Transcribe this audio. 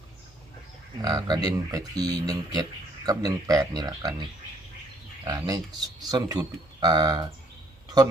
ก็เด่นไปที่ 17 กับ 18 นี่แหละกันนี่ ในส้นชุด ชน